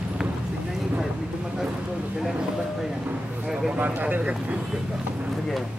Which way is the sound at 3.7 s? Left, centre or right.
Right.